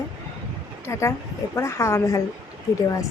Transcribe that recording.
Tata, এরপরে হাওয়া মহল video আসছে।